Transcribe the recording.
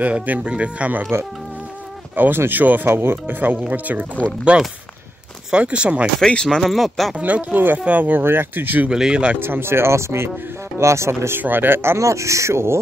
I didn't bring the camera, but I wasn't sure if I would want to record. Bruv, focus on my face, man. I'm not that. I have no clue if I will react to Jubilee like Tamsir asked me last time this Friday. I'm not sure.